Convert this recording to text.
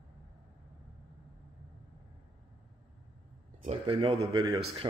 It's like they know the video's coming.